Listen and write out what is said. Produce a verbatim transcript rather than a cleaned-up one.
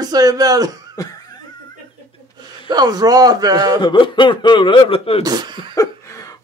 Saying that. That was wrong, man.